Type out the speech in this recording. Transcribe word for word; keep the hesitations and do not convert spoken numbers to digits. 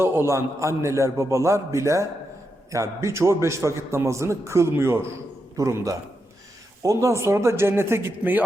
Olan anneler babalar bile yani birçoğu beş vakit namazını kılmıyor durumda. Ondan sonra da cennete gitmeyi